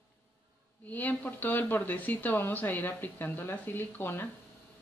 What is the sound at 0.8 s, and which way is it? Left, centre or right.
Speech, left.